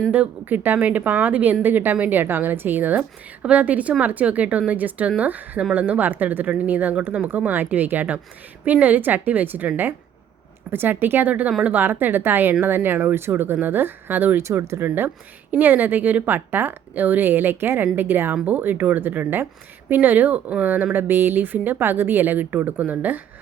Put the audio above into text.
വെന്ത് കിട്ടാൻ വേണ്ടി, പാതി വെന്ത് കിട്ടാൻ വേണ്ടി കേട്ടോ അങ്ങനെ ചെയ്യുന്നത്. അപ്പോൾ അത് തിരിച്ചും മറിച്ചുമൊക്കെ ഇട്ടൊന്ന് ജസ്റ്റ് ഒന്ന് നമ്മളൊന്ന് വറുത്തെടുത്തിട്ടുണ്ട്. ഇനി ഇതങ്ങോട്ട് നമുക്ക് മാറ്റി വയ്ക്കാം കേട്ടോ. പിന്നെ ഒരു ചട്ടി വെച്ചിട്ടുണ്ട്. അപ്പോൾ ചട്ടിക്കകത്തോട്ട് നമ്മൾ വറുത്തെടുത്ത ആ എണ്ണ തന്നെയാണ് ഒഴിച്ചു കൊടുക്കുന്നത്. അത് ഒഴിച്ചു കൊടുത്തിട്ടുണ്ട്. ഇനി അതിനകത്തേക്ക് ഒരു പട്ട, ഒരു ഏലക്ക, 2 ഗ്രാമ്പു ഇട്ട് കൊടുത്തിട്ടുണ്ട്. പിന്നെ ഒരു നമ്മുടെ ബേ ലീഫിന്റെ പകുതി ഇല ഇട്ട് കൊടുക്കുന്നുണ്ട്.